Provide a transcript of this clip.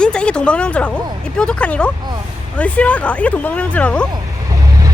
진짜 이게 동방명주라고? 어. 이 뾰족한 이거? 어. 어, 실화가? 이게 동방명주라고? 어.